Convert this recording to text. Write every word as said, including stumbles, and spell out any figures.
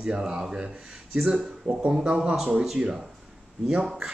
下啦，OK。其实我公道话说一句啦，你要。